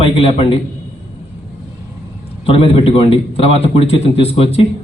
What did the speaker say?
పైకి లేపండి, తొడ మీద పెట్టుకోండి. తర్వాత కుడి చేతిని తీసుకొచ్చి.